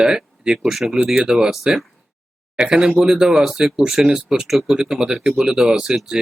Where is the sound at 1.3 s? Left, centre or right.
Centre.